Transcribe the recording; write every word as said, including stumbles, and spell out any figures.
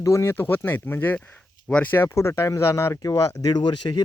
दोन येत होत नाहीत, म्हणजे वर्षापुढं टाईम जाणार किंवा दीड वर्षही.